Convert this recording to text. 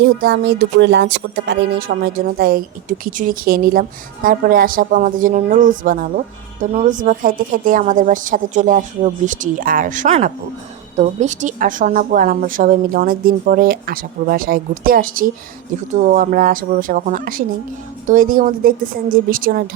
যেহেতু আমি দুপুরে লাঞ্চ করতে পারিনি সময়ের জন্য, তাই একটু খিচুড়ি খেয়ে নিলাম। তারপরে আশাপু আমাদের জন্য নুডলস বানালো। তো নুডলস বা খাইতে খাইতে আমাদের বাসার সাথে চলে আসলো বৃষ্টি আর স্বর্ণাপু। তো বৃষ্টি আর স্বর্ণাপু আর আমরা সবাই মিলে অনেক দিন পরে আশাপুর বাসায় ঘুরতে আসছি, যেহেতু আমরা আশাপুর বাসায় কখনো আসিনি। তো এদিকে মধ্যে দেখতেছেন যে বৃষ্টি অনেক।